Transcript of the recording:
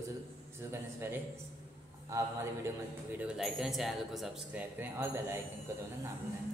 शुरू करने से पहले आप हमारी वीडियो को लाइक करें, चैनल को सब्सक्राइब करें और बेल आइकन को दबाना ना भूलें।